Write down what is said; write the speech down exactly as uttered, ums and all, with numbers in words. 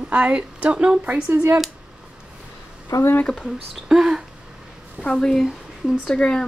I don't know prices yet. Probably make a post. Probably Instagram.